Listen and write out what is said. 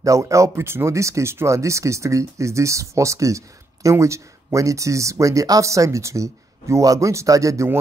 that will help you to know this case 2 and this case 3 is this first case, in which when they have sign between, you are going to target the one.